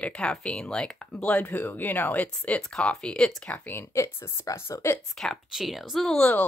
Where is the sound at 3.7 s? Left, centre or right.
Left.